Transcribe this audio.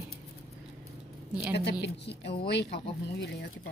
นี่อัน ก็จะ นี้ เป็นขี้โอ้ยเขาก็หูอยู่แล้วที่บอก